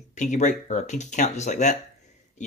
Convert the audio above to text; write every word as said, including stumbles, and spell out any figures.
Pinky break or a pinky count just like that. You